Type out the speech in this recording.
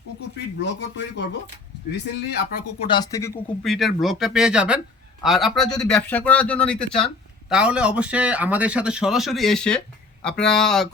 Cocopeat ব্লকও তৈরি করব। Recently আপনারা কোকো ডাস্ট থেকে কোকোপিটের ব্লকটা পেয়ে যাবেন। আর আপনারা যদি ব্যবসা করার জন্য নিতে চান তাহলে অবশ্যই আমাদের সাথে সরাসরি এসে আপনারা